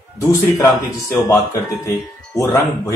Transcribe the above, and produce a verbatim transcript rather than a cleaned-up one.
दूसरी क्रांति जिससे वो बात करते थे वो रंग।